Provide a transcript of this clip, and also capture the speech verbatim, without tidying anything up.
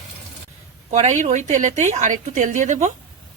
কড়াইয়ের ওই তেলেতেই আর একটু তেল দিয়ে দেবো।